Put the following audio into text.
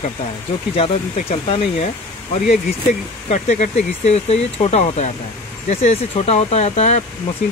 करता है, जो कि ज़्यादा दिन तक चलता नहीं है। और ये घिसते कटते कटते घिसते घिसते ये छोटा होता जाता है। जैसे जैसे छोटा होता जाता है मशीन।